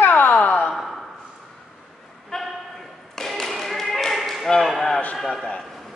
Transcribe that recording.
Girl. Oh wow, she got that.